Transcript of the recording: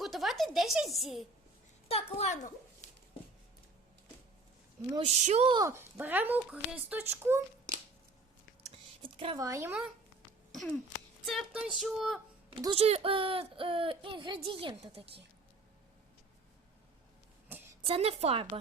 Готувати 10 зіль. Так, ладно. Ну що, беремо кисточку, відкриваємо. Це тому що дуже інгредієнти такі. Це не фарба.